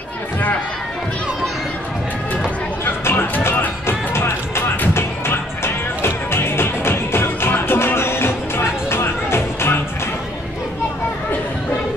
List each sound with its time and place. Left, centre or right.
2.8 s music: left